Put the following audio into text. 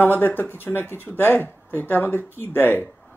আমাদের তো কিছু না কিছু দেয়, তো এটা আমাদের কি দেয়?